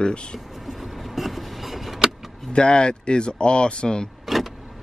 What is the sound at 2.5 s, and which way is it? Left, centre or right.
Speech, left.